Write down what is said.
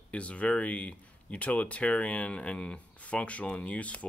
is very utilitarian and functional and useful.